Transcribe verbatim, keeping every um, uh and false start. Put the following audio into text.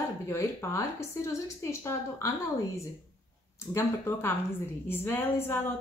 Darbu, jo ir pāri, kas ir uzrakstījuši tādu analīzi. Gan par to, kā viņi izdarīja izvēli, izvēloties.